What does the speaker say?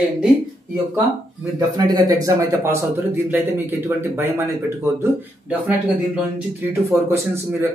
చేయండి. ఈ యొక్క మీరు డెఫినెట్ గా అయితే ఎగ్జామ్ అయితే పాస్ అవుతారు. దీంట్లో అయితే మీకు ఎటువంటి భయం అనేది పెట్టుకోవద్దు. డెఫినెట్ గా దీంట్లో నుంచి 3 to 4 questions మీరు.